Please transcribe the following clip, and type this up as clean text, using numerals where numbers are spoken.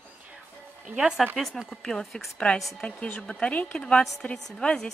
Я, соответственно, купила в фикс прайсе такие же батарейки 2032. Здесь